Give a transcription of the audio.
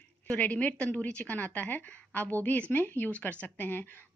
जो readymade tandoori chicken आता है आप वो भी इसमें यूज़ कर सकते हैं।